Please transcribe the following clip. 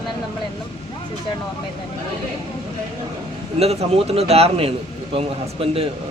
നമ്മളെന്നും സുധിച്ചേട്ടൻ ഓർമ്മയിൽ തന്നെ. ഇന്നത്തെ സമൂഹത്തിന്റെ ധാരണയാണ് ഇപ്പം ഹസ്ബൻഡ്.